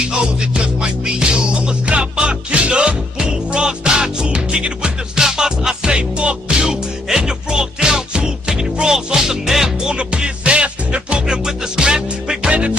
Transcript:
O's, it just might be you. I'm a scrap killer, bullfrogs die too. Kicking it with the scrap, I say fuck you. And your frog down too. Taking the frogs off the map on the his ass and program with the scrap. Big red.